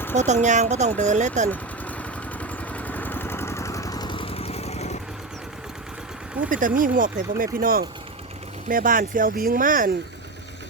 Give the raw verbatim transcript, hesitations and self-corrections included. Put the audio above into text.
บ่ต้องย่างบ่ต้องเดินเลยตอนนี้ อู้เป็นแต่มีหวกเลยพ่อแม่พี่น้อง แม่บ้านเสียววิ่งมาอั่น